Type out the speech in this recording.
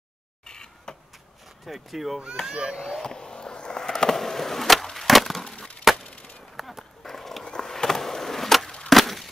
Take two over the shit.